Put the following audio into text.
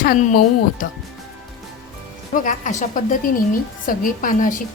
छान मऊ होतं. बघा, अशा पद्धतीने मी सगळी पानं अशी.